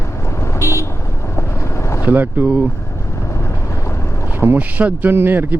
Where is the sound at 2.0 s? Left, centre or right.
Right.